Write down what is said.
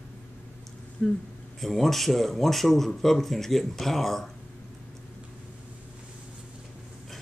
And once those Republicans get in power,